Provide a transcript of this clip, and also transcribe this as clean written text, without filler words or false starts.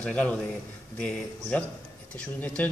Regalo de cuidado, este es